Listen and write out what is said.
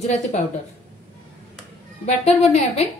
Gujarati powder. Batter ବନେଇବା ପାଇଁ।